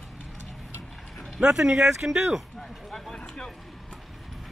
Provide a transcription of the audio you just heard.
Nothing you guys can do. All right, boys, let's go.